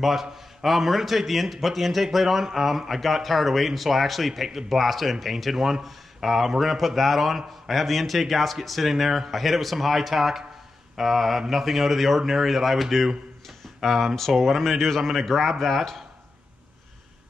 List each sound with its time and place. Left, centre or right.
0.0 s speech: centre